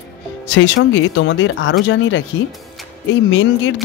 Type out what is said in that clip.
সেই সঙ্গে তোমাদের আরও জানিয়ে রাখি, এই মেন গেট।